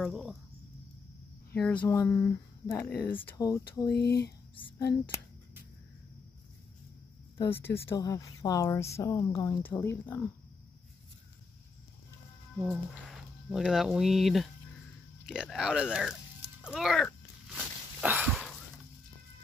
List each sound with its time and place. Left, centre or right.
0.0 s speech: centre
1.5 s speech: centre
3.9 s speech: left
4.6 s speech: left
7.3 s speech: centre
12.5 s speech: centre
15.2 s a sound: centre